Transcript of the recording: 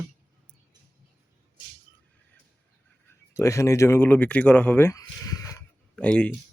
তো এখানে এই জমিগুলো বিক্রি করা হবে। এই।